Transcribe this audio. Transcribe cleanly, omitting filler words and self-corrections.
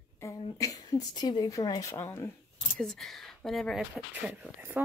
And it's too big for my phone, because whenever I try to put my phone